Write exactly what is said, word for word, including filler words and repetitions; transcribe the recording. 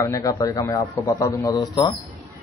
करने का तरीका मैं आपको बता दूंगा दोस्तों।